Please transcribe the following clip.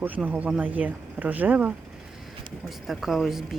Кожного вона є рожева, ось така ось.